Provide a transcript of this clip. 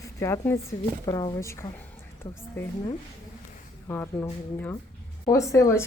В п'ятницю відправочка. Хто встигне. Гарного дня. Посилочка.